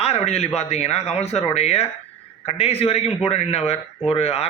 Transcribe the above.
யார் அப்படின்னு சொல்லி பார்த்தீங்கன்னா, கமல் சாரோடைய கடைசி வரைக்கும் கூட நின்னவர், ஒரு